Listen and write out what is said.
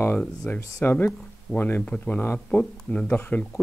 زي في السابق، one input one output، ندخل.